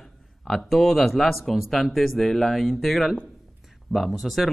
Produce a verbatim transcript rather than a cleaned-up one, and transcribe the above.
A todas las constantes de la integral. Vamos a hacerlo.